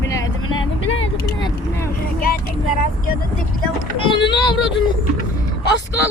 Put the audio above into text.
Nerede, nerede, nerede, nerede, nerede? Gerçekten az gördü dibine. Onun avradını. Az kaldı.